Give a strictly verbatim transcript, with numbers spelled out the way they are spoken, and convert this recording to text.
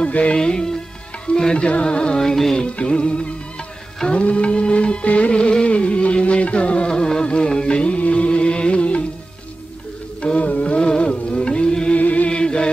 गई न जाने क्यों हम तेरी निगाहों में। ओ मिल गया।